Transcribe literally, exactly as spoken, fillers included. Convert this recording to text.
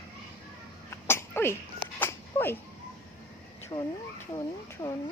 อุ้ย อุ้ย ฉุน ฉุน ฉุน